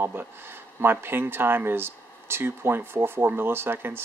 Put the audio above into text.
But my ping time is 2.44 milliseconds.